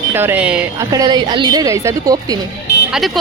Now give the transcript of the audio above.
ಅವರೇ ಆ ಕಡೆ ಎಲ್ಲ ಅಲ್ಲಿದೆ ಗೈಸ್, ಅದಕ್ಕೆ ಹೋಗ್ತೀನಿ. ಅದಕ್ಕೆ.